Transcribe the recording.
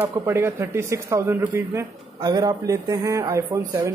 आपको पड़ेगा 36,000 रुपीज़ में। अगर आप लेते हैं आईफोन 7।